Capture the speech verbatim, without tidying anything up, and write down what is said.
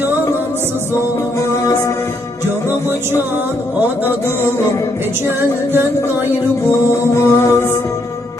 Canansız olmaz. Canımı can adadım, ecelden gayrı bulmaz.